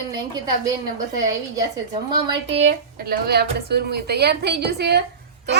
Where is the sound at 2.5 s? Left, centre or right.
Right.